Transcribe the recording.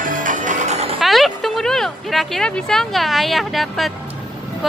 Kali, tunggu dulu. Kira-kira bisa nggak ayah dapat?